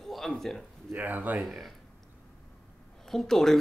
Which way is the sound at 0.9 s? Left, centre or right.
Right.